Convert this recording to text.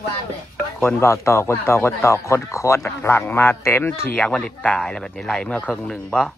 คนเว้าต่อ คนต่อ คนต่อ คนคอดหลั่งมาเต็มเถียง วันนี้ตายแล้ว บัดนี้ไล่เมือครึ่งหนึ่งบ่